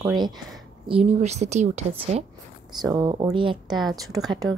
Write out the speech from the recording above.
করে ইউনিভার্সিটি উঠেছে। সো ওরই একটা ছোটোখাটো।